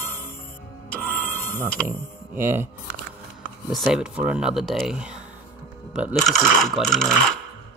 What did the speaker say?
Nothing. Yeah. Let's save it for another day. But let's just see what we got anyway.